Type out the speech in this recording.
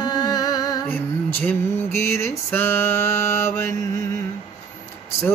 रिमझिम गिर सावन।